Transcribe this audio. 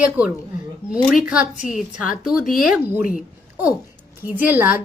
করব। মুড়ি খাচ্ছি, ছাতু দিয়ে মুড়ি। ও কি যে লাগে।